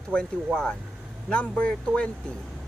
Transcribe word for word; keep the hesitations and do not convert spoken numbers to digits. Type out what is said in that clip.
twenty-one, number twenty.